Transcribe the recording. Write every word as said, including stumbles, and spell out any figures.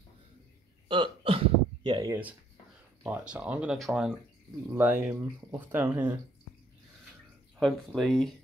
Uh, yeah, he is. Right, so I'm gonna try and lay him off down here. Hopefully.